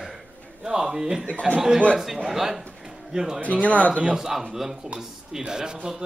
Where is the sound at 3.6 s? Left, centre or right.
Left.